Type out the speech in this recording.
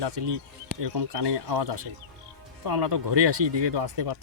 চিল্লাচিল্লি এরকম কানে আওয়াজ আসে। তো আমরা তো ঘরে আসি, এদিকে তো আসতে পারছি।